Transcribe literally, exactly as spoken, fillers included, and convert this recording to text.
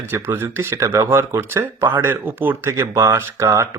যে প্রযুক্তি সেটা ব্যবহার করছে। পাহাড়ের উপর থেকে বাঁশ, কাঠ।